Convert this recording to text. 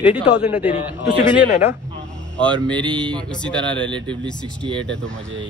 80,000 है तेरी, तू सिविलियन है ना? और मेरी उसी तरह रिलेटिवली 68 है, तो मुझे।